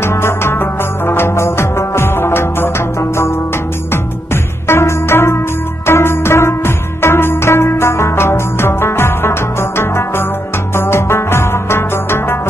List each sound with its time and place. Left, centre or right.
0.0 s music: left
4.6 s music: left